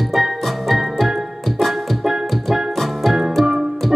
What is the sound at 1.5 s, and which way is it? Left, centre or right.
Keyboard, centre.